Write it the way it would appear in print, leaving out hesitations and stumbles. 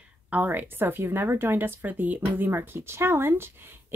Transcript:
All right, so if you've never joined us for the Movie Marquee Challenge,